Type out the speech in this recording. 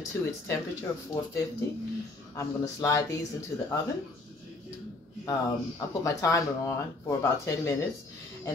To its temperature of 450. I'm going to slide these into the oven. I'll put my timer on for about 10 minutes. And